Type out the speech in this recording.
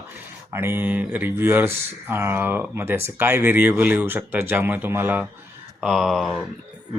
आणि रिव्ह्युअर्स मध्ये असे काय व्हेरिएबल येऊ शकतात ज्यामुळे तुम्हाला.